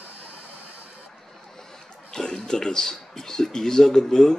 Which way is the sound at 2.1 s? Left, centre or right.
Centre.